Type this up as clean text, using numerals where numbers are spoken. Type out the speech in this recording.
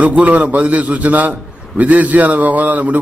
అనుకూలమైన బదిలీ సూచన. విదేశీయాన వ్యవహారాలు.